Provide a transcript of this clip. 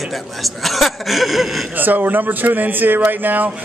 That last round. So we're number 2 in the NCAA right now.